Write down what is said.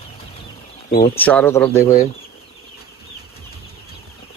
तो चारों तरफ देखो ये।